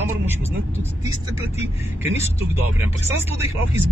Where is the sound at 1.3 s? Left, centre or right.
Centre.